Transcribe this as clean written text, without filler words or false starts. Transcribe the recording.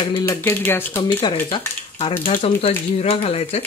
लागली लगेच गॅस कमी करायचा. अर्धा चमचा जिरं घालायचं.